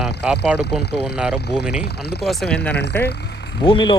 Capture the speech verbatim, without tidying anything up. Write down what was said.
కాపాడుకుంటూ ఉన్నారు భూమిని. అందుకోసం ఏంటంటే భూమిలో.